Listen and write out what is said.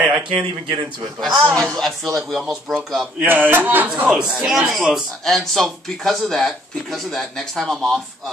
I can't even get into it. But I feel like we almost broke up. Yeah, it was close. It was close. And so because of that, next time I'm off.